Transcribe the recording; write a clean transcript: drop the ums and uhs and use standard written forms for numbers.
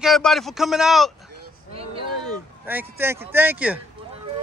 Everybody for coming out. Thank you, thank you, thank you.